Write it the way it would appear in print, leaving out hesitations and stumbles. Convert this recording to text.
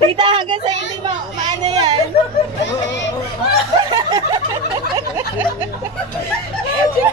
Tita, hanggang sa hindi maano yan.